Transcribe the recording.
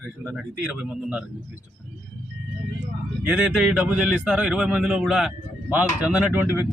అని అడిగితే 20 మంది ఉన్నారని చెప్పేసి చెప్పారు. ఏదైతే ఈ డబ్బు చెల్లిస్తారో 20 మందిలో కూడా మాకు చెందనటువంటి వ్యక్తులు.